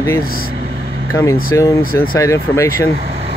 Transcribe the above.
These coming soon, inside information.